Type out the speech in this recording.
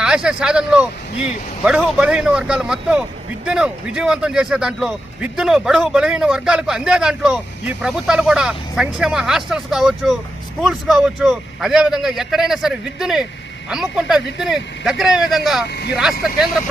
ఆశ సాధనలో ఈ బడుగు బలహీన వర్గాలు మొత్తం విద్యను విజయవంతం చేసే దాంట్లో, విద్యను బడుగు బలహీన వర్గాలకు అందే దాంట్లో ఈ ప్రభుత్వాలు కూడా సంక్షేమ హాస్టల్స్ కావచ్చు, స్కూల్స్ కావచ్చు, అదేవిధంగా ఎక్కడైనా సరే విద్యని అమ్ముకుంటా విద్యని దగ్గరే విధంగా ఈ రాష్ట్ర కేంద్ర.